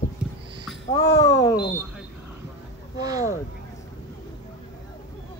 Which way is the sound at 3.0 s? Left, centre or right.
Centre.